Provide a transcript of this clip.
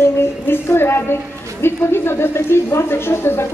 Міської ради відповідно до статті 26 закону.